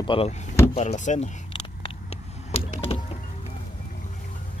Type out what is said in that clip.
Para la cena.